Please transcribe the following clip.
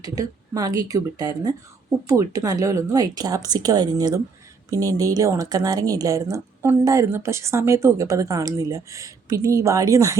ഇട്ടിട്ട് Maggi cube ഇട്ടായിരുന്നു. ഉപ്പ് ഇട്ട് നല്ലപോലെ ഒന്ന് വഴറ്റി. ക്യാപ്സിക്കം അരിഞ്ഞതും പിന്നെ എന്റെ കയ്യിൽ ഉണക്കനാരങ്ങ ഇല്ലായിരുന്നു, ഉണ്ടായിരുന്നു, പക്ഷേ സമയത്ത് നോക്കിയപ്പോൾ അത് കാണുന്നില്ല. പിന്നെ ഈ വാടിയ നാരങ്ങ.